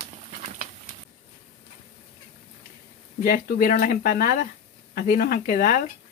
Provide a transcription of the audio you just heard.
Ya estuvieron las empanadas, así nos han quedado.